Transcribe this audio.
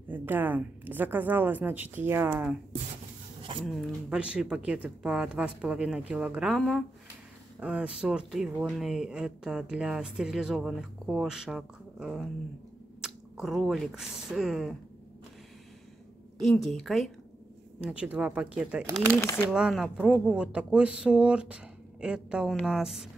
Да, заказала, значит, я большие пакеты по 2,5 килограмма. Сорт Ивоны, это для стерилизованных кошек. Кролик с индейкой. Значит, два пакета. И взяла на пробу вот такой сорт. Это у нас.